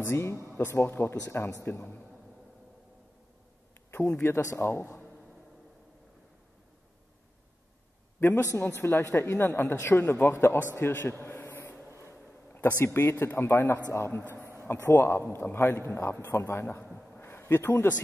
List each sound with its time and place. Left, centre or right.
0.0 s speech: left
1.1 s speech: left
1.4 s speech: left
3.9 s speech: left
8.2 s a man's voice: left
10.9 s speech: left
12.6 s speech: left
14.4 s a sound: right
14.7 s speech: left
17.2 s a sound: left